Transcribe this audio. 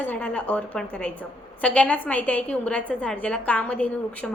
झाडाला अर्पण करायचं. सगळ्यांनाच माहिती आहे की उंबराचं झाड, ज्याला कामधेनू वृक्ष.